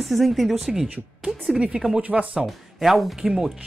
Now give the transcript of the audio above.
Precisa entender o seguinte, o que que significa motivação? É algo que motiva.